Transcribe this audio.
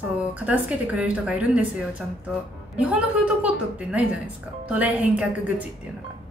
そう、片付けてくれる人がいるんですよ、ちゃんと。日本のフードコートってないじゃないですか。トレ返却口っていうのが。